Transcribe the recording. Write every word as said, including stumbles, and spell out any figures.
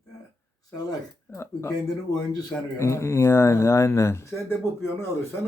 Salak. Bu kendini oyuncu sanıyor. Ha. Yani aynen. Sen de bu piyonu alırsan.